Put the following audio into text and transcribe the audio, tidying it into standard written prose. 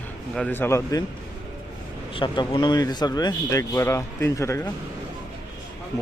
গাজী সালাউদ্দিন 7টা 15 মিনিটে ছাড়বে, ডেক ভাড়া 300 টাকা।